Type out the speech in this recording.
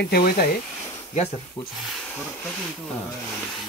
ठेवायचं आहे. घ्या सर पुढचं.